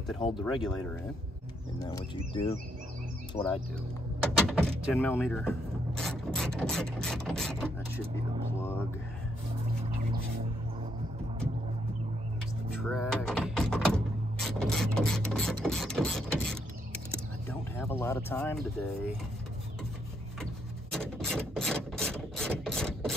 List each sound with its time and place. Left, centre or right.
0.2 s speech: centre
1.8 s speech: centre
4.4 s speech: centre
12.9 s speech: centre
20.9 s a sound: centre